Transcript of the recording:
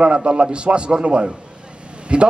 पुराना दललाई विश्वास गर्नुभयो। ती।